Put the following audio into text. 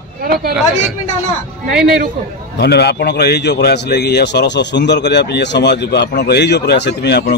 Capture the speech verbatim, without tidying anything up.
करो करो। एक मिनट आना। नहीं नहीं, रुको। ଧନ୍ୟବାଦ। ଆପଣଙ୍କର ଏଇ ଯେଉଁ ପ୍ରୟାସ ଲାଗି ଏ ସରସ ସୁନ୍ଦର କରିବା ପାଇଁ ଏ ସମାଜକୁ ଆପଣଙ୍କର ଏଇ ଯେଉଁ ପ୍ରୟାସ, ସେଥିପାଇଁ ଆପଣ।